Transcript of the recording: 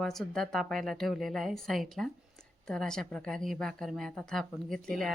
सुद्धा तापायला ठेवलेला आहे साईडला. तर अशा प्रकारे ही भाकर मी आता थापून घेतलेली आहे.